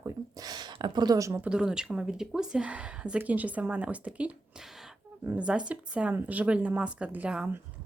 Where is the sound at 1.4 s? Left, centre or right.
Centre.